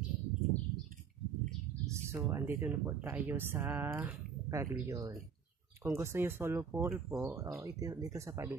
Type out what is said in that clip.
So, andito na po tayo sa pavilion. Kung gusto niyo solo pool po, ito, dito sa pavilion.